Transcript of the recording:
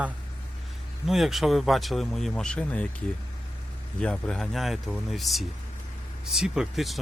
Ну, якщо ви бачили мої машини, які я приганяю, то вони всі. Всі практично.